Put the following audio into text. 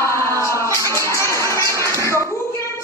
So who can